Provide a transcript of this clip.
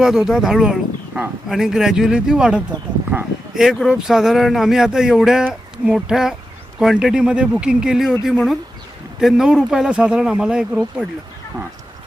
सुरुवात होतात हळूहळू आणि ग्रॅज्युअली ती वाढत जातात. एक रोप साधारण आम्ही आता एवढ्या मोठ्या क्वांटिटीमध्ये बुकिंग केली होती म्हणून ते 9 रुपयाला साधारण आम्हाला एक रोप पडलं.